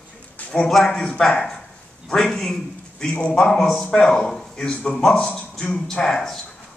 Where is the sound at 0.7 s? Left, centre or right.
Centre.